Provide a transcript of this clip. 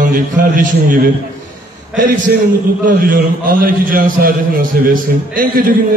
Değil, kardeşim gibi. Her ikisine mutluluklar diliyorum. Allah iki cihan saadeti nasip etsin. En kötü günler.